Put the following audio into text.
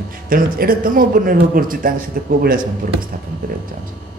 ତେଣୁ ଏଇଟା ତୁମ ଉପରେ ନିର୍ଭର କରୁଛି ତାଙ୍କ ସହିତ କେଉଁ ଭଳିଆ ସମ୍ପର୍କ ସ୍ଥାପନ କରିବାକୁ ଚାହୁଁଛ।